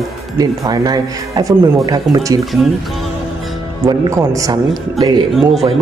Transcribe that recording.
Điện thoại này, iPhone 11 2019 cũng vẫn còn sẵn để mua với.